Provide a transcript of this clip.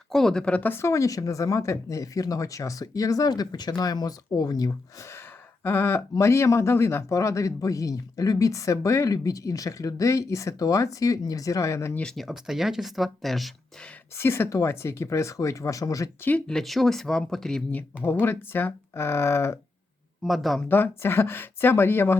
Колоди перетасовані, щоб не займати ефірного часу. І, як завжди, починаємо з овнів. Марія Магдалина, порада від богинь. Любіть себе, любіть інших людей і ситуацію, невзирая на внешні обстоятельства, теж. Всі ситуації, які происходять в вашому житті, для чогось вам потрібні. Говорить ця мадам, да? Ця Марія.